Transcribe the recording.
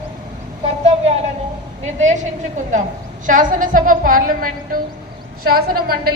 కర్తవ్యాలను నిర్దేశించుకుందాం. శాసనసభ, పార్లమెంటు, శాసన మండలి.